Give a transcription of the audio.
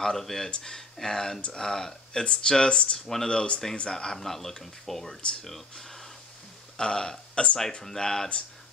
Out of it, and it's just one of those things that I'm not looking forward to. Aside from that,